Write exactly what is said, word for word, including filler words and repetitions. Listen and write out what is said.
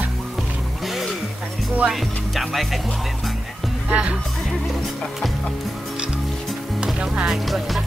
กลัว จำไว้ใครปวดเล่นบ้างนะ อ่ะ น้องหายกลัว